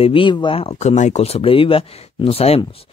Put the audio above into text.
Sobreviva o que Michael sobreviva, no sabemos.